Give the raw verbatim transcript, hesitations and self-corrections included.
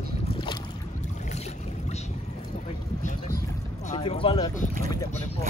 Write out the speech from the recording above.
Sige pala.